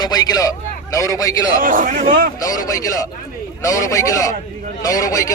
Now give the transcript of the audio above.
रुपये किलो, 9 रुपये किलो, 9 रुपये किलो, 9 रुपये किलो, 9 रुपये किलो.